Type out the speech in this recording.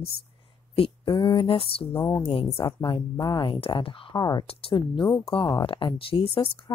The earnest longings of my mind and heart to know God and Jesus